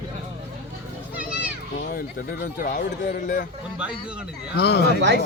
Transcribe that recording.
ಇಲ್ಲಿ ತಡೀರಿ ಒಂಚೂರು ಹಾವು ಹಿಡಿತಾರ ಇಲ್ಲಿ.